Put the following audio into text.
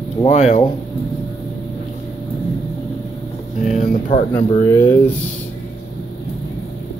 Lisle, and the part number is